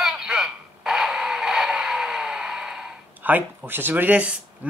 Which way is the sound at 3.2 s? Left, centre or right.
Right.